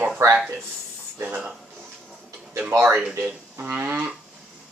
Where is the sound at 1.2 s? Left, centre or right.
Right.